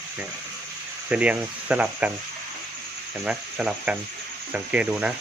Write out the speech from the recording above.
เนี่ย จะเรียงสลับกัน เห็นไหมสลับกันสังเกตดูนะ